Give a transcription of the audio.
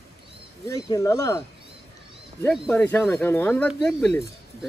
Jek hin lala. Jek pareshan akano, an wat jek bilin.